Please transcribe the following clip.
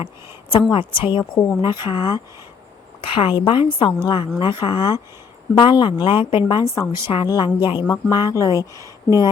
จังหวัดชัยภูมินะคะ ขายบ้านสองหลังนะคะ บ้านหลังแรกเป็นบ้านสองชั้นหลังใหญ่มากๆเลย เนื้อ